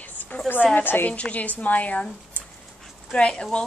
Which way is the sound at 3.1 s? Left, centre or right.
Centre.